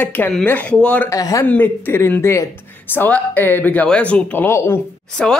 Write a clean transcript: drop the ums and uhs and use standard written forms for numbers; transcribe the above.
كان محور أهم الترندات، سواء بجوازه وطلاقه، سواء.